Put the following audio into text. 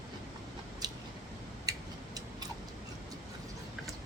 (no speech)